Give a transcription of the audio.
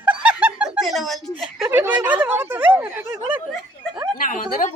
ছেলে বলছে। হ্যাপি কই বলেছো বাবা তুমি? হ্যাপি কই বলেছো? না, আমাদেরও।